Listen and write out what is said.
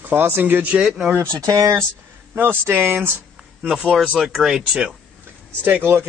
Cloth's in good shape, no rips or tears, no stains, and the floors look great too. Let's take a look.